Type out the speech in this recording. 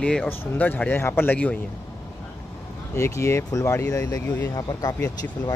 लिए और सुंदर झाड़ियाँ यहाँ पर लगी हुई हैं। एक ये फुलवाड़ी लगी हुई है यहाँ पर, काफ़ी अच्छी फुलवाड़ी।